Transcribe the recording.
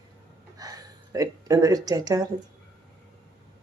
ഒരു ടാറ്റ പറഞ്ഞു.